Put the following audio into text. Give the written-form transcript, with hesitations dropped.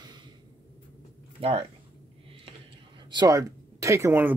All right. So I've taken one of the